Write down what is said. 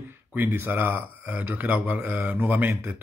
Quindi giocherà nuovamente.